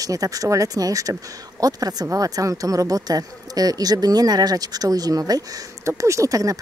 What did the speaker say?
Ta pszczoła letnia jeszcze odpracowała całą tą robotę i żeby nie narażać pszczoły zimowej, to później tak naprawdę.